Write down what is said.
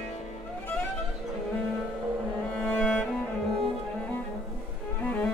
(no speech)